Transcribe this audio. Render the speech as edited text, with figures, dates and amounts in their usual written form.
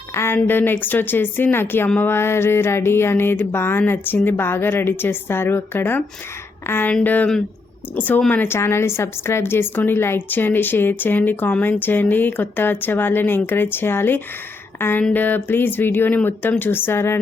And next వచ్చేసి నాకు ఈ అమ్మవారి రెడీ అనేది బాగా నచ్చింది, బాగా రెడీ చేస్తారు అక్కడ. అండ్ సో మన ఛానల్ని సబ్స్క్రైబ్ చేసుకొని లైక్ చేయండి, షేర్ చేయండి, కామెంట్ చేయండి. కొత్త వచ్చే వాళ్ళని ఎంకరేజ్ చేయాలి. అండ్ ప్లీజ్ వీడియోని మొత్తం చూస్తారని.